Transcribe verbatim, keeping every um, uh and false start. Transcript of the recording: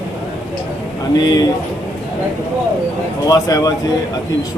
आणि पवारसाहेबाचे अतिविश्वास.